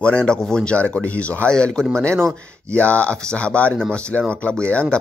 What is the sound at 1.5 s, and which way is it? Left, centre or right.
Speech, centre.